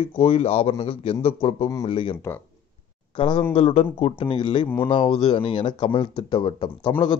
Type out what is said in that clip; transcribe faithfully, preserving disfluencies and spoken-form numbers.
கோயில் ஆபரணங்கள் எந்த குழப்பமும் இல்லை என்றார். கழகங்களுடன் கூட்டணி இல்லை, மூணாவது அணி என கமல் திட்டவட்டம். தமிழக.